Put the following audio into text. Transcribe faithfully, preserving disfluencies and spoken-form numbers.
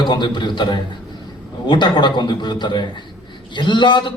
ಒಂದಿಬ್ರು ಇರ್ತಾರೆ, ಊಟ ಕೊಡಕ್ ಒಂದಿಬ್ರು ಇರ್ತಾರೆ, ಎಲ್ಲದಕ್ಕೂ.